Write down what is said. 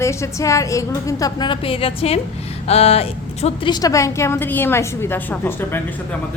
এসেছে। আর এগুলো কিন্তু আপনারা পেয়ে যাচ্ছেন 36টা ব্যাংকে আমাদের ইএমআই সুবিধা সহ। 36টা ব্যাংকের সাথে আমাদের।